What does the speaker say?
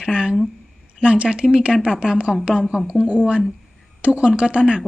ครั้ง หลังจากที่มีการปราบปรามของปลอมของกุ้งอ้วน ทุกคนก็ตระหนัก